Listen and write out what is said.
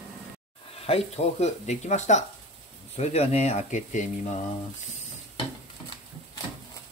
はい、豆腐できました。それではね、開けてみます。